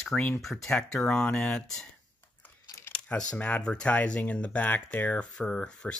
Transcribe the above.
Screen protector on it. Has some advertising in the back there for